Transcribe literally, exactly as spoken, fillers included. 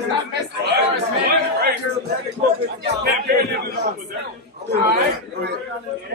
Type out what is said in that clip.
Stop messing with R S. All right.